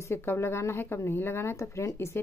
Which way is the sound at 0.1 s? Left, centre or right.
Left.